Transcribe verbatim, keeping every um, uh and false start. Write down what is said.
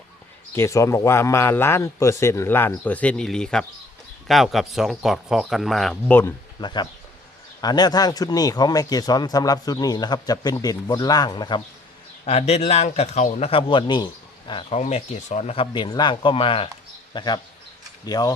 เกสรบอกว่ามาล้านเปอร์เซ็นต์ล้านเปอร์เซ็นต์อีหลีครับ เก้ากับ สอง กอดคอกันมาบนนะครับ อ่าแนวทางชุดนี้ของแม่เกสรสำหรับชุดนี้นะครับ จะเป็นเด่นบนล่างนะครับ อ่าเด่นล่างกับเขานะครับงวดนี้อ่าของแม่เกสรนะครับ เด่นล่างก็มานะครับ เดี๋ยว